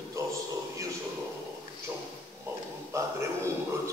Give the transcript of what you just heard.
Piuttosto, io sono un padre umbro.